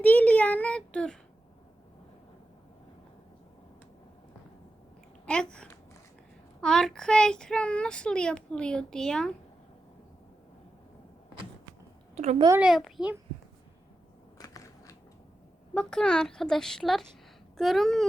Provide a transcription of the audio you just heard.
Değil yani, dur. Arka ekran nasıl yapılıyordu ya? Dur böyle yapayım. Bakın arkadaşlar, görünmüyor.